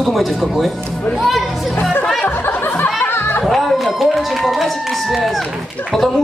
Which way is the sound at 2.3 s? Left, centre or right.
Left.